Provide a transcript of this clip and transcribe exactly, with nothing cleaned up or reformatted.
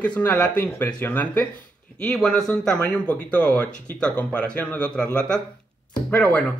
Que es una lata impresionante. Y bueno, es un tamaño un poquito chiquito a comparación, ¿no?, de otras latas. Pero bueno.